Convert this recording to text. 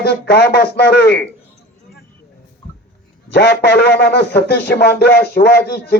काम असणारे, ज्या पहलवानानं सतीश मांड्या, शिवाजी.